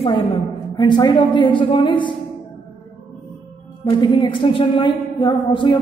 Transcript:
mm, and side of the hexagon is, by taking extension line, you have